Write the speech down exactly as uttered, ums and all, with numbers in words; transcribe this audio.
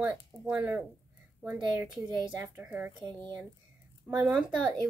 One, one or one day or two days after Hurricane Ian. My mom thought it